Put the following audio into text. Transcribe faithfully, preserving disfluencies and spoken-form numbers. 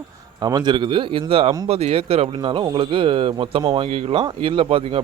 அமைஞ்சிருக்குது. இந்த ஐம்பது ஏக்கர் அப்படின்னாலும் உங்களுக்கு மொத்தமாக வாங்கிக்கலாம். இல்லை பார்த்தீங்க.